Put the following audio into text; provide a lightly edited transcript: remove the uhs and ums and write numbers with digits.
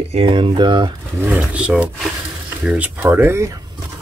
And yeah, so here's part A.